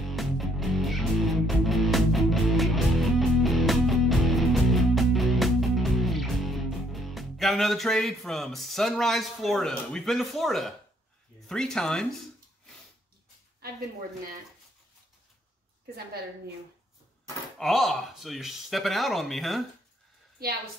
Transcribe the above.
Got another trade from Sunrise, Florida. We've been to Florida 3 times. I've been more than that, because I'm better than you. So you're stepping out on me, huh? Yeah, it was